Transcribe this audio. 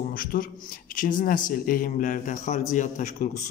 Olmuşdur. İkinci nəsil EHM-lərdə xarici yaddaş qurğusu.